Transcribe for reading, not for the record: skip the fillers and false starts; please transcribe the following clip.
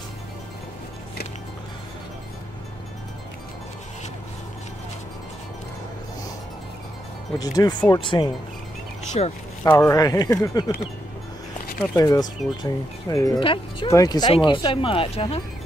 Would you do 14? Sure. All right. I think that's 14. There you are. Okay, sure. Thank you so much. Thank you so much. Uh-huh.